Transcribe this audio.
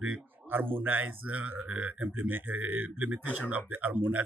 The harmonized implementation of the harmonized.